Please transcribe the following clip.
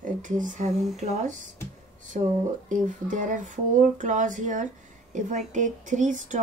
It is having claws. So if there are 4 claws here, if I take 3